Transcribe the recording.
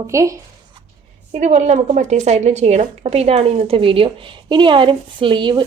Okay, ഇതുപോലെ നമുക്ക് മറ്റേ സൈഡിലും ചെയ്യണം. അപ്പോൾ ഇതാണ് ഇന്നത്തെ വീഡിയോ. ഇനി ആരും സ്ലീവ്